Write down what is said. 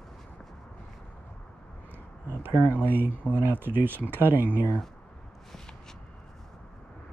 Apparently, we're going to have to do some cutting here.